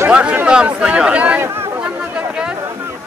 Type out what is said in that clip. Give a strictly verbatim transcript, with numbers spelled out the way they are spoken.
Ваши там стоят.